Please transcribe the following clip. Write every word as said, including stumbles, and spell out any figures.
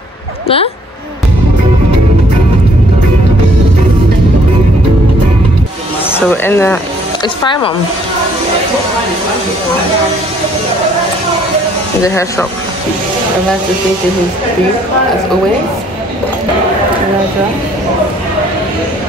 Huh? So we're in the... It's fine, Mom. The hair shop. Elijah's making his do, as always. Elijah.